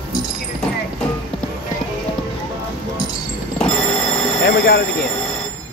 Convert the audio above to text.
And we got it again.